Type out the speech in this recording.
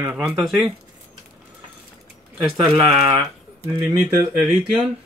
Final Fantasy. Esta es la Limited Edition.